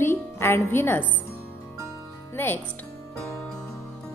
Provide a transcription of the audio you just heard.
And Venus. Next.